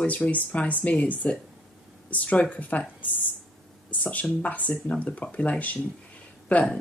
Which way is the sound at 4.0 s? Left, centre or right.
Left.